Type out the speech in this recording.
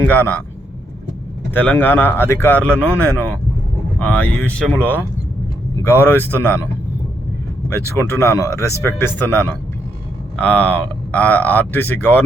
తెలంగాణ అధికారులను నేను ఈ విషయంలో గౌరవిస్తున్నాను, మెచ్చుకుంటున్నాను, రెస్పెక్ట్ ఇస్తున్నాను. ఆర్టీసీ.